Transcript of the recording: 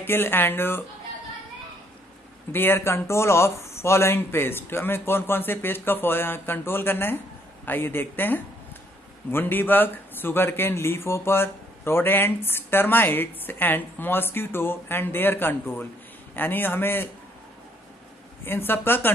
And their control of following pest. हमें कौन कौन से पेस्ट का कंट्रोल करना है, आइए देखते हैं। Bhundi bug, sugarcane leaf hopper, rodents, termites and mosquito and their control. यानी हमें इन सब का।